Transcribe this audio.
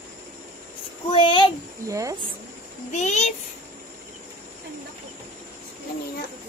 Squid. Yes. Beef. Kanina.